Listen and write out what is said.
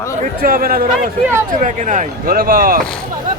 কিচ্ছু হবে না, ধরে বসো, কিচ্ছু ব্যাকে নাই। ধরে বস।